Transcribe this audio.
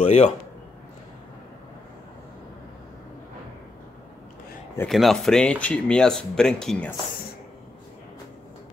Aí, ó. E aqui na frente, minhas branquinhas.